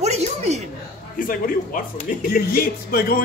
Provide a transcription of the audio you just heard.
What do you mean? He's like, what do you want from me? You yeet by going.